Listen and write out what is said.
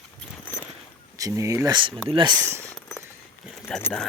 Tsinelas, madulas. Yan, dahan-dahan.